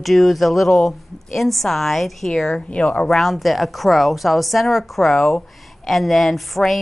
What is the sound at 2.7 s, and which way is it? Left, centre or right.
Speech, left.